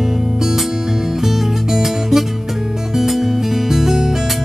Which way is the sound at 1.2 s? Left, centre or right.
Centre.